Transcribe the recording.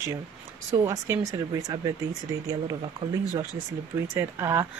So as Kemi celebrates her birthday today, there are a lot of her colleagues who actually celebrated her.